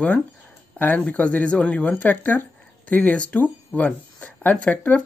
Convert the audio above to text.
1, and because there is only one factor, 3 raised to 1, and factor of